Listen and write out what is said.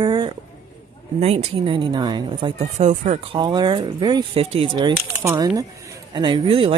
$19.99 with like the faux fur collar, very 50s, very fun. And I really like